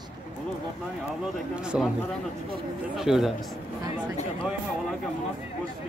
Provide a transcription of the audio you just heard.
Ulug' zotlarning avlodi ekanini Assalomu alaykum. Qadamda chuqur his etib, Shu yerdamiz. Doimo ularga munosib bo'lishga.